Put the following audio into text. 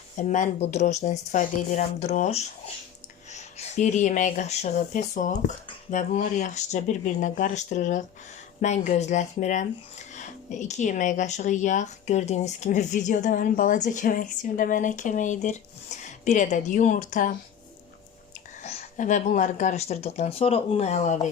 Mən bu drojdan istifadə edirəm. Droj. Bir yemək qaşığı pesok və bunları yaxşıca bir-birinə qarışdırırıq. Mən gözlətmirəm. 2 yemək qaşığı yağ. Gördüyünüz kimi videoda mənim balaca köməkçim də mənə kömək edir. Bir ədəd yumurta və bunları qarışdırdıqdan sonra unu əlavə.